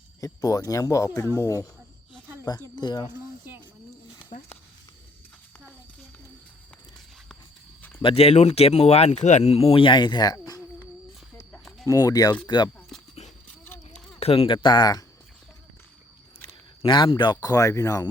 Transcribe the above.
เห็ดปวกยังบ่ออกเป็นหมู่ ไป เถื่อเอา โมงแจ้งวันนี้นะ บัดยายรุ่นเก็บเมื่อวานคืออันหมู่ใหญ่แท้ หมู่เดียวเกือบครึ่งกะต่า งามดอกคอยพี่น้อง